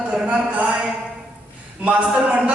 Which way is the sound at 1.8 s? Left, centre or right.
Right.